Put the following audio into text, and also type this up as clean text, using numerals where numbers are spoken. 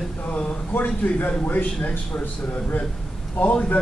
According to evaluation experts that I've read, all